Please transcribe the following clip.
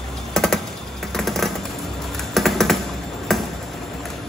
(no speech)